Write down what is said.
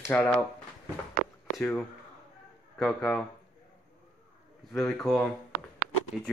Shout out to Coco. He's really cool. He drew.